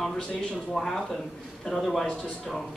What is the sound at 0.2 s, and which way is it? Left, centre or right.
Speech, left.